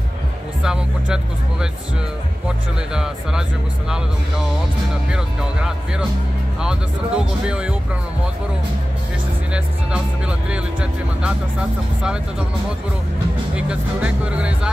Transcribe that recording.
U samom početku smo već počeli da sarađujemo sa NALED-om kao opština Pirot, kao grad Pirot, a onda sam dugo bio i u upravnom odboru, više se i ne sećam da li su bila 3 ili 4 mandata, sad sam u savetodavnom odboru i kad ste u nekoj organizaciji